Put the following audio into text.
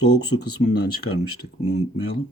Soğuk su kısmından çıkarmıştık. Bunu unutmayalım.